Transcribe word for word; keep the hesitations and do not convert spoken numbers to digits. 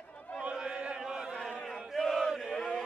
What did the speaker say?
Volveremos a ser campeones.